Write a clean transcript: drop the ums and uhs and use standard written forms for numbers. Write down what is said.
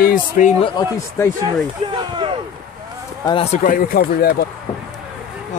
He's been looked like he's stationary. And that's a great recovery there. But